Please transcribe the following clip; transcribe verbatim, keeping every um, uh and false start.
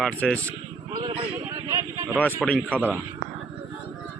Versus Roy sporting Khadra.